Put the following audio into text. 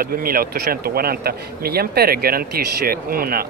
2840 mAh e garantisce una